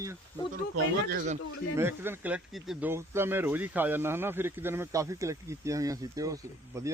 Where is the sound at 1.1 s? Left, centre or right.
Right.